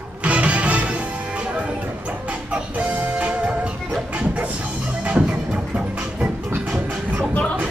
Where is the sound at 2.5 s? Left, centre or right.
Right.